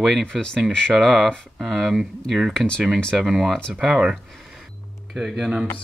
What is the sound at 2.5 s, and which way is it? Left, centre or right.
Speech, centre.